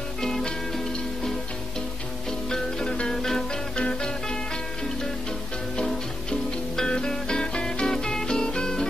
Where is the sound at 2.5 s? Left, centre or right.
Centre.